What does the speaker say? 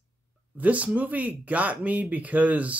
This movie got me because